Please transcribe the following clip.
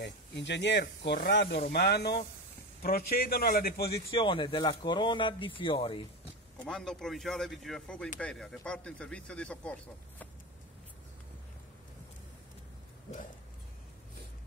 Ingegner Corrado Romano, procedono alla deposizione della corona di fiori. Comando Provinciale Vigili del Fuoco di Imperia, reparto in servizio di soccorso.